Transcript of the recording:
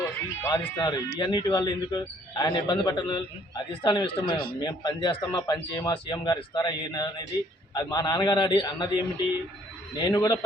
బాధిస్తున్నారు. ఇవన్నిటి వల్ల ఎందుకు ఆయన ఇబ్బంది పట్టను? అధిష్టానం ఇష్టం. మేము పని చేస్తామా పని చేయమా, సీఎం గారు ఇస్తారా అనేది అది మా నాన్నగారు అన్నది ఏమిటి, నేను కూడా.